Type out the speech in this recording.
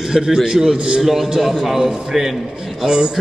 The ritual slaughter of our friend, our